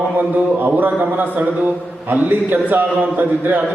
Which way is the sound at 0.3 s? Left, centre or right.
Right.